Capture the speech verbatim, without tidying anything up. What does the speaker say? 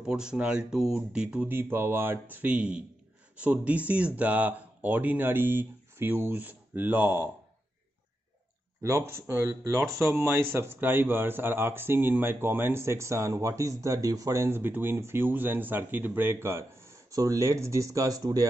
Proportional to d to the power three. So this is the ordinary fuse law. Lots, uh, lots of my subscribers are asking in my comment section what is the difference between fuse and circuit breaker. So let's discuss today.